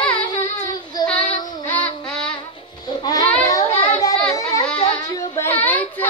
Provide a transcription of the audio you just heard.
To do. I know that you, baby.